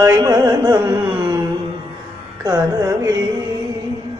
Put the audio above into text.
മനം കനവിൽ.